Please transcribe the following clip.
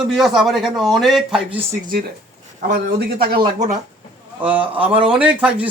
Viewers, আমার এখানে অনেক 5G 6G, আমার ওদিকে তাকান লাগবো না, আমার অনেক 5G।